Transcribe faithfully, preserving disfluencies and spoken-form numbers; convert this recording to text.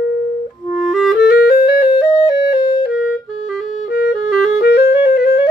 (no speech)